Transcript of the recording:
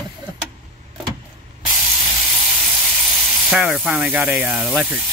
Tyler finally got a electric